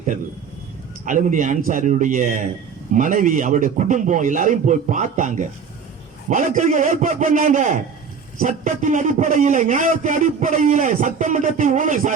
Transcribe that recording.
அலிமுதீன் அன்சாரியுடைய மனைவி, அவருடைய குடும்பம் எல்லாரையும் போய் பார்த்தாங்க. வழக்கறிஞர் ஏற்பாடு பண்ணாங்க. சட்டத்தின் அடிப்படையில், நியாயத்தின் அடிப்படையில், சட்டமன்றத்தின் ஊழல்.